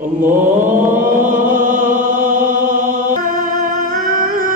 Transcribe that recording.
الله.